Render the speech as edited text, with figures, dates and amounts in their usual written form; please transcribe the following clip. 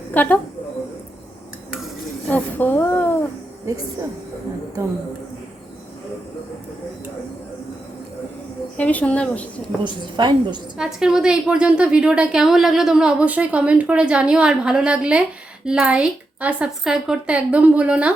কাটো। ওফো, দেখছো একদম হেবি সুন্দর বসেছে, বসেছে, ফাইন বসেছে। আজকের মতো এই পর্যন্ত। ভিডিওটা কেমন লাগলো তোমরা অবশ্যই কমেন্ট করে জানিও, আর ভালো লাগলে লাইক আর সাবস্ক্রাইব করতে একদম ভুলো না।